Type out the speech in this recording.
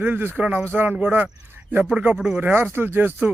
చర్యలు తీసుకున్న అంశాలను కూడా ఎప్పటికప్పుడు రిహార్సల్ చేస్తూ.